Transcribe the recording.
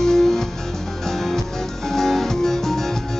(no speech)